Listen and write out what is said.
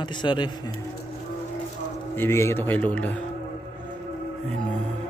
Natin sa ref eh. Ibigay ko to kay Lola. Ayun o.